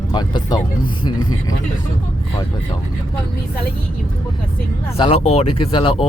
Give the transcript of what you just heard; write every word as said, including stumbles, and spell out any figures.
คอนประสงค์ คอนประสงค์ มันมีสระอีอยู่ข้างบนกับสิงห์ล่ะ สระโอนี่คือสระโอ